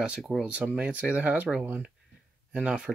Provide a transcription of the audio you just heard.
Jurassic World. Some may say the Hasbro one, and not for